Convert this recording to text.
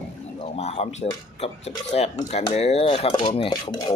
ออกมาหอมเสิร์ฟกับแซ่บๆเหมือนกันเด้อครับผมนี่ข